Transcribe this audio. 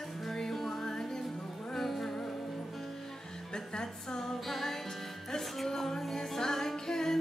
Everyone in the world, but that's all right as long as I can.